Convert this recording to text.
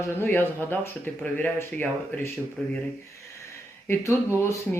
Ну, я згадав, що ти провіряєш, і я вирішив провірити. І тут було смішно.